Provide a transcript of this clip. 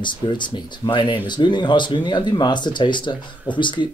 Spirits Meet. My name is Lüning, Horst Lüning. I'm the master taster of whiskey